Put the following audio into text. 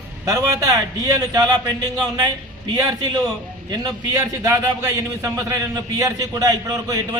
తర్వాత డిఏలు చాలా పెండింగ్గా ఉన్నాయి. పిఆర్సీలు ఎన్నో, పిఆర్సీ దాదాపుగా 8 సంవత్సరాలు ఎన్నో పిఆర్సీ కూడా ఇప్పటివరకు ఎటువంటి